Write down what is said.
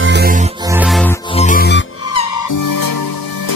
(no speech)